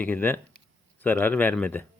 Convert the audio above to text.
Şekilde zarar vermedi.